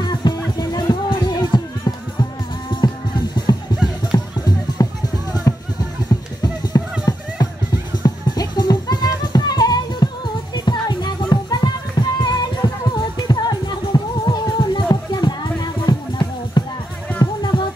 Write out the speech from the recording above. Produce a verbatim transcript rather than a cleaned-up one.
Dell'amore ci ricorda. E come un ballavo bello tutti torna, come un ballavo bello tutti torna, come una coppia nana, come una coppia, come una coppia.